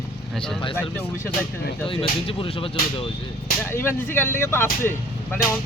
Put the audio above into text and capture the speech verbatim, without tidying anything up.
আচ্ছা। যাইতে অফিসে যাইতে যাইতে ইমার্জেন্সি পরিষেবার জন্য দেওয়া হয়েছে। ইমার্জেন্সি গাড়ি লেগে তো আছে, মানে।